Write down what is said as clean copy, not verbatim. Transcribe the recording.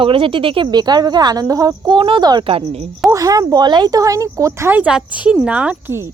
ঝগড়াঝাটি দেখে বেকার বেকার আনন্দ হওয়ার কোনো দরকার নেই। ও হ্যাঁ, বলাই তো হয়নি কোথায় যাচ্ছি না কি।